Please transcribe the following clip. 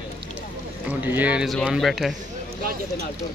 और ये रिजवान बैठा है।